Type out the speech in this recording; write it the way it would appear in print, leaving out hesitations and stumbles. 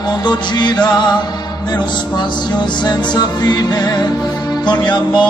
Mondo gira nello spazio senza fine, con gli amori.